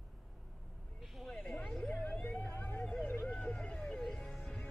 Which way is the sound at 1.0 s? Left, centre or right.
Centre.